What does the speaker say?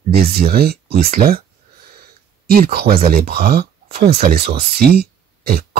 Désiré Huisselin. Il croisa les bras, fronça les sourcils et